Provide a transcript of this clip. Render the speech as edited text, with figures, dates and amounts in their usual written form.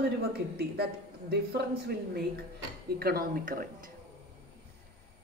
രൂപ കിട്ടി. That difference will make economic rent.